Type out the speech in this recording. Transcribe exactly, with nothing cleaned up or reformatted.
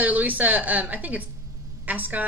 Louisa, um, I think it's Ascot.